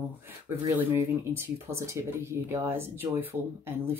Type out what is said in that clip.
We're really moving into positivity here, guys. Joyful and